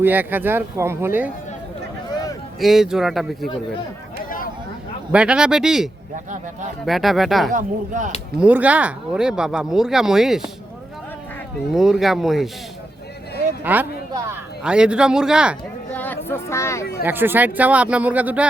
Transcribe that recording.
2-1 হাজার কম হলে এই জোড়াটা বিক্রি করবেন। বেটা না বেটি? বেটা বেটা। মুরগা। ওরে বাবা, মুরগা মহিষ, মুরগা মহিষ। আর আর এই দুটা মুরগা 160 চাওয়া আপনার মুরগা দুটা।